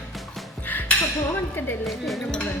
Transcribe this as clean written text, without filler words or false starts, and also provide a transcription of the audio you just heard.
เพราะว่ามันกระเด็นเลยเทไปหมดเลย